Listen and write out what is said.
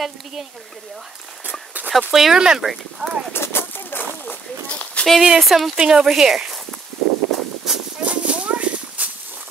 At the beginning of the video. Hopefully you remembered. Alright, let's look in the leaves. Maybe there's something over here. Are there any more?